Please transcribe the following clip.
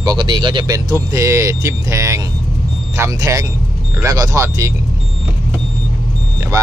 ปกติก็จะเป็นทุ่มเท ทิ่มแทง ทำแท้งแล้วก็ทอดทิ้ง แต่ว่า